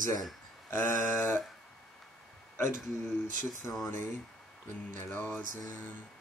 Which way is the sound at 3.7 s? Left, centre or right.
Left.